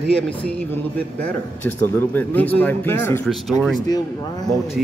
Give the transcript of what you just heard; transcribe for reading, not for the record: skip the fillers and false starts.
He had me see even a little bit better. Just a little bit, piece by piece. He's restoring Like he's still, right.